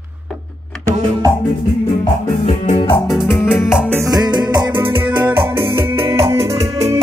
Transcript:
내 님을 기다리니.